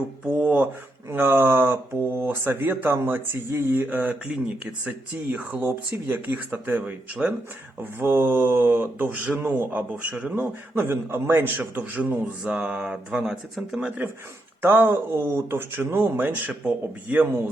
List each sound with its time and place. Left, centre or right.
0.3 s speech: right
11.8 s speech: centre
14.6 s speech: right